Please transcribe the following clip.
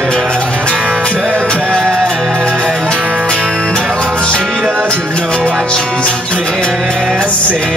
Dirtbag. No, she doesn't know what she's missing.